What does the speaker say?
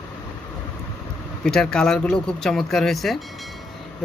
পিঠার কালারগুলো খুব চমৎকার হয়েছে।